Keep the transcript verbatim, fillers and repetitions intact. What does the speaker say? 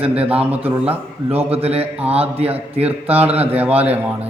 നാമത്തിലുള്ള ലോകത്തിലെ ആദ്യ തീർത്ഥാടന ദേവാലയമാണ്.